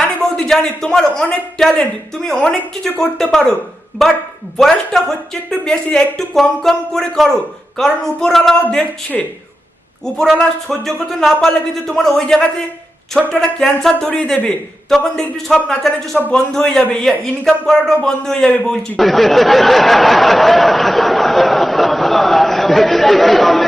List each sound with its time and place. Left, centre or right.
0.2 s a man's voice: centre